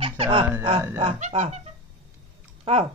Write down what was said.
Ya, ya, ya.